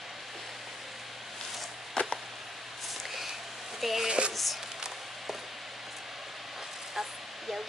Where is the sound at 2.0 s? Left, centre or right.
Left.